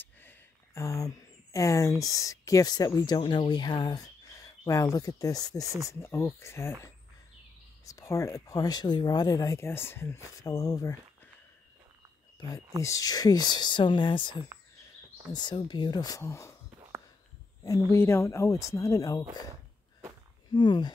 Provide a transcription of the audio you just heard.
And gifts that we don't know we have. Wow, look at this. This is an oak that is partially rotted, I guess, and fell over. But these trees are so massive and so beautiful. And we don't, oh, it's not an oak.